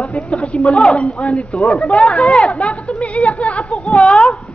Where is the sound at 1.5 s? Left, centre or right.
Left.